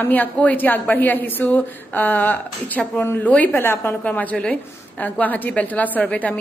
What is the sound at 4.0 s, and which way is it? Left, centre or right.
A woman's voice, centre.